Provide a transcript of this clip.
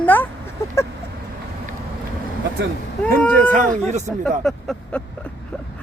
하여튼 현재 상황이 이렇습니다.